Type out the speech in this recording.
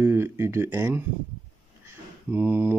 U de n.